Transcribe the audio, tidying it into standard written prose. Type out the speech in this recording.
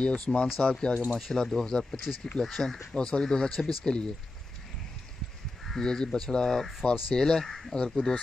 ये उस्मान साहब के आगे माशाल्लाह 2025 की कलेक्शन और सॉरी 2026 के लिए ये जी बछड़ा फॉर सेल है। अगर कोई दोस्त।